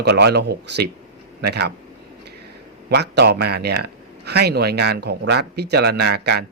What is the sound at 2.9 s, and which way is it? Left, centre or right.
Speech, right.